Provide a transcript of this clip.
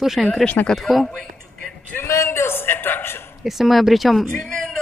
Слушаем Кришна Катху, если мы обретем